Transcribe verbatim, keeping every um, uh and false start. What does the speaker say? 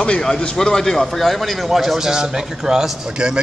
Me, I just, what do I do? I forgot. I haven't even watched. I was just Press down, make your crust. Okay. Make.